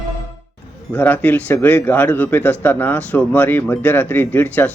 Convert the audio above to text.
घरातील सगळे गाढ झोपेत असताना सोमवारी मध्यरात्री 1:30च्या.